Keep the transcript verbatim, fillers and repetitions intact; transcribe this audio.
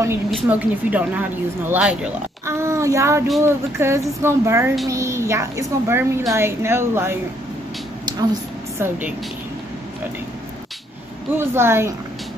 Don't need to be smoking if you don't know how to use no lighter. Like, oh, y'all do it because it's gonna burn me. Y'all, it's gonna burn me. Like, no, like, I was so dinky. So dinky. We was like,